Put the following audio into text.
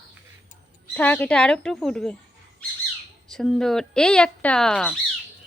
থাক, এটা আরো একটু ফুটবে। সুন্দর। এই একটা।